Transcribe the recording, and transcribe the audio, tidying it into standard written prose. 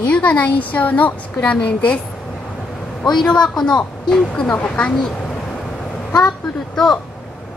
優雅な印象のシクラメンです。お色はこのピンクの他にパープルと